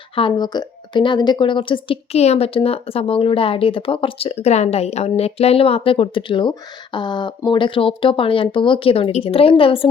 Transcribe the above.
Hand work, പിന്നെ അതിന്റെ കൂടെ കുറച്ച് സ്റ്റിക്ക് ചെയ്യാൻ പറ്റുന്ന സംഭവങ്ങളൂടെ ആഡ് ചെയ്തപ്പോൾ കുറച്ച് ഗ്രാൻഡായി. നെക്ക് ലൈനിൽ മാത്രമേ കൊടുത്തിട്ടുള്ളൂ. മോളുടെ ക്രോപ്പ് ടോപ്പാണ് ഞാനിപ്പോൾ വർക്ക് ചെയ്തുകൊണ്ടിരിക്കുന്നത്. ഇത്രയും ദിവസം.